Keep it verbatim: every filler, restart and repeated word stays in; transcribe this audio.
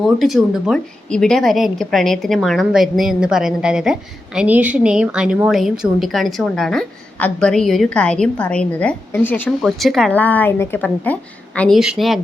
ഇങ്ങോട്ട് ചൂണ്ടുമ്പോൾ ഇവിടെ വരെ എനിക്ക് പ്രണയത്തിന്റെ മണം വരുന്നത് എന്ന് പറയുന്നുണ്ട്. അതായത് അനീഷിനെയും അനുമോളെയും ചൂണ്ടിക്കാണിച്ചുകൊണ്ടാണ് അക്ബർ ഈ ഒരു കാര്യം പറയുന്നത്. അതിനുശേഷം കൊച്ചു കള്ള എന്നൊക്കെ പറഞ്ഞിട്ട് അനീഷിനെ.